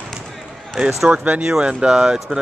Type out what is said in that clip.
A historic venue, and it's been